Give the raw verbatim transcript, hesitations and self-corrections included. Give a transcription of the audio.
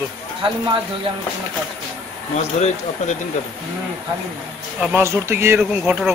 খালি মাছ ধরি, আমি কোনো কাজ করি না। মাছ ধরে আপনাদের দিন কাটে? হুম, খালি মাছ। আর মাছ ধরতে গিয়ে এরকম ঘটনা।